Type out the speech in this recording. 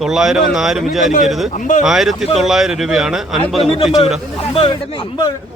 900 എന്ന് ആരും വിചാരിക്കരുത്. 1900 രൂപയാണ് 50 മുട്ടിച്ചൂര. 50.